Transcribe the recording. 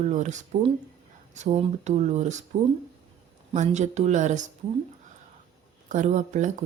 1 spoon, சோம்புத்தூள் 1 spoon, மஞ்சத்தூள் 1/2 spoon, கருவேப்பிலை.